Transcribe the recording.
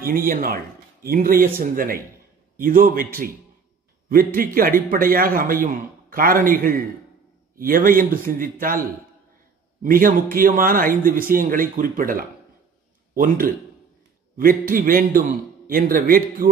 இனிய நாள். இன்றைய சிந்தனை இதோ வெற்றி. வெற்றிக்கு அடிப்படையாக அமையும் காரணிகள் எவை என்று சிந்தித்தால் மிக முக்கியமான 5 விஷயங்களை குறிப்பிடலாம். 1. வெற்றி வேண்டும் என்ற வேட்கையுடன்.